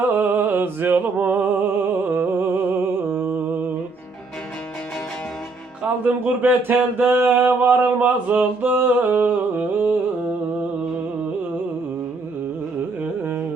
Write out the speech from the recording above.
Yolumuz. Kaldım gurbet elde, varılmaz oldu.